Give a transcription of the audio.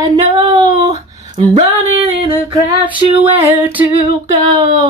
I know. I'm running in a crapshoot where to go.